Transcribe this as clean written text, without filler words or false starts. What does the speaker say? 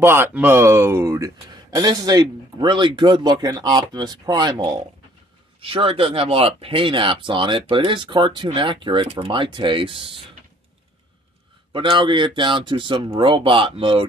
Robot mode. And this is a really good looking Optimus Primal. Sure, it doesn't have a lot of paint apps on it, but it is cartoon accurate for my tastes. But now we're going to get down to some robot mode.